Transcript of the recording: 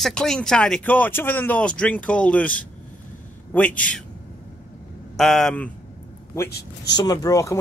It's a clean, tidy coach, other than those drink holders, which some are broken.